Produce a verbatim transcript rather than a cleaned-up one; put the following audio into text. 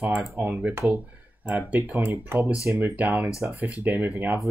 On Ripple. Uh, Bitcoin, you'll probably see a move down into that fifty day moving average.